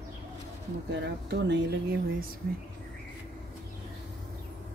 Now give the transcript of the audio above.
मगर अब तो नहीं लगे हुए इसमें।